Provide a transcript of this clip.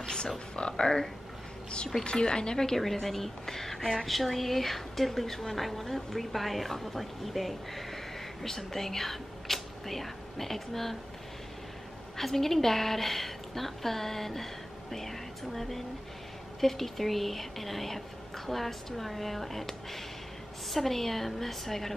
So far. Super cute. I never get rid of any. I actually did lose one. I want to rebuy it off of like eBay or something. But yeah, my eczema has been getting bad. It's not fun. But yeah, it's 11:53 and I have class tomorrow at 7 a.m. So I gotta